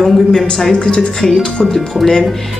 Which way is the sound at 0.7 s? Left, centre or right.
Left.